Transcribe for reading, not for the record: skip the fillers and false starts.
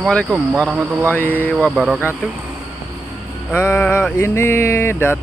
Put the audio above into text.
Assalamualaikum warahmatullahi wabarakatuh. Ini